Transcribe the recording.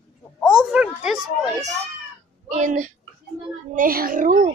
Over this place in Nehru.